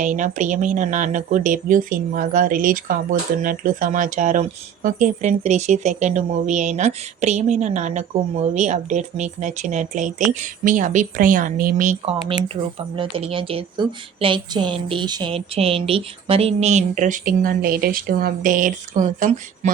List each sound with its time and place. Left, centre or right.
0.0 s a woman's voice: right